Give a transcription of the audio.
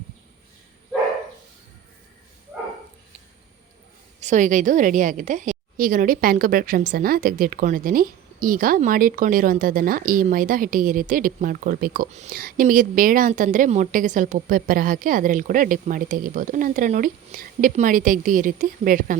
So ಈಗ ಇದು ರೆಡಿಯಾಗಿದೆ. ಈಗ ನೋಡಿ, ಪ್ಯಾನ್ಕೋ ಬ್ರೆಡ್ ಕ್ರಮ್ಸನ್ನು ತೆಗೆದಿಟ್ಕೊಂಡಿದ್ದೀನಿ. ಈಗ ಮಾಡಿಟ್ಕೊಂಡಿರುವಂಥದ್ದನ್ನು ಈ ಮೈದಾ ಹಿಟ್ಟಿಗೆ ಈ ರೀತಿ ಡಿಪ್ ಮಾಡ್ಕೊಳ್ಬೇಕು. ನಿಮಗೆ ಇದು ಬೇಡ ಅಂತಂದರೆ ಮೊಟ್ಟೆಗೆ ಸ್ವಲ್ಪ ಉಪ್ಪು ಪೆಪ್ಪರ್ ಹಾಕಿ ಅದರಲ್ಲಿ ಕೂಡ ಡಿಪ್ ಮಾಡಿ ತೆಗಿಬೋದು. ನಂತರ ನೋಡಿ, ಡಿಪ್ ಮಾಡಿ ತೆಗೆದು ಈ ರೀತಿ ಬ್ರೆಡ್ ಕ್ರಮ್ಸ್.